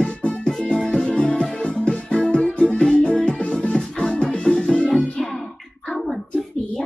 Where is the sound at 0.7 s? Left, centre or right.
Centre.